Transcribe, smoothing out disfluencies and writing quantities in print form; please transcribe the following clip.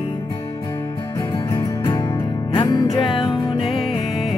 I'm drowning.